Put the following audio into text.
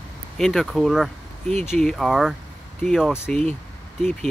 Intercooler, EGR, DOC, DPF.